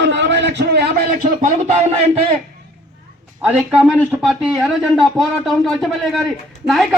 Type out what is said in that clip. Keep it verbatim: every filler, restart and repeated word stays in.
నలభై లక్షలు, యాభై లక్షలు పలుకుతా ఉన్నాయంటే అది కమ్యూనిస్ట్ పార్టీ ఎర్రజెండా పోరాటం, రచ్చమల్లి గారి నాయకత్వం.